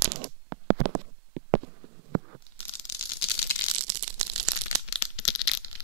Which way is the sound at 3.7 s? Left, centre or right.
Right.